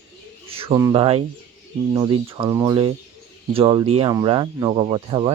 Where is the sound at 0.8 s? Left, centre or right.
Centre.